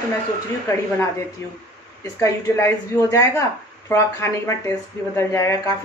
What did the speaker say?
तो मैं सोच रही हूँ कढ़ी बना देती हूँ, इसका यूटिलाइज भी हो जाएगा, थोड़ा खाने के बाद टेस्ट भी बदल जाएगा। काफ़ी।